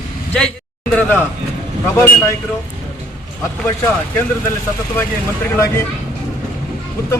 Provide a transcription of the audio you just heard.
ಜೈ. ಕೇಂದ್ರದ ಪ್ರಭಾವಿ ನಾಯಕರು, 10 ವರ್ಷ ಕೇಂದ್ರದಲ್ಲಿ ಸತತವಾಗಿ ಮಂತ್ರಿಗಳಾಗಿ ಉತ್ತಮ.